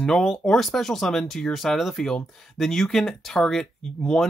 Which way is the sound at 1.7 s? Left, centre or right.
Centre.